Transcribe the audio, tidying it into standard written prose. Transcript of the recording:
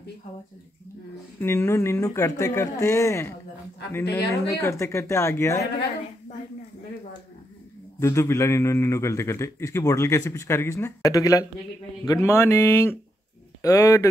हवा चल रही थी। निन्नू निन्नू करते करते, निन्नू निन्नू करते करते आ गया। दूध पिला निन्नू निन्नू करते करते। इसकी बोतल कैसे पिचकारी किसने? डोगीलाल गुड मॉर्निंग। ओ।